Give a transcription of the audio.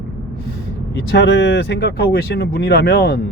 이 차를 생각하고 계시는 분이라면